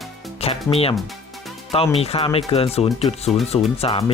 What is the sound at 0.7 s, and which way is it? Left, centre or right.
Speech, centre.